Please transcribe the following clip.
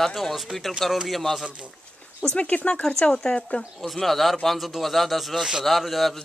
जाते हैं हॉस्पिटल करौली है मासलपुर। उसमें कितना खर्चा होता है आपका? उसमें 1000, 500, 2000, 10,000।